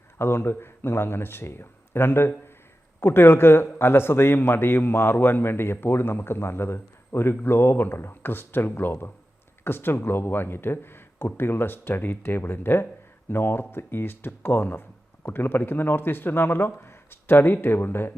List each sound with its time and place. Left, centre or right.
0.2 s speech: left